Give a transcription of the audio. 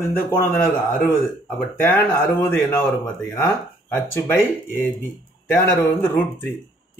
இந்த கோணம் வந்து என்ன 60. அப்போ டேன் 60 என்ன வரும் பார்த்தீங்கன்னா H by AB. Tan 60 வந்து √3.